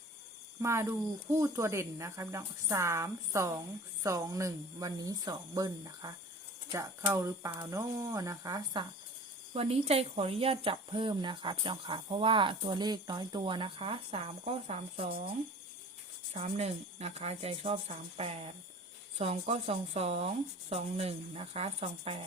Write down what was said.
มาดูคู่ตัวเด่นนะคะพี่น้อง3 2 2 1วันนี้สองเบิ้ลนะคะ จะเข้าหรือเปล่าเนาะนะคะสัวันนี้ใจขออนุญาตจับเพิ่มนะคะพี่น้องค่ะ เพราะว่าตัวเลขน้อยตัวนะคะ3ก็32 31นะคะ ใจชอบ38 2ก็22 21นะคะ28